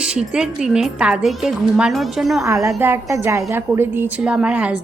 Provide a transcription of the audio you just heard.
শীতের দিনে তাদেরকে ঘুমানোর জন্য আলাদা একটা জায়গা করে দিয়েছিল আমার হাজব্যান্ড।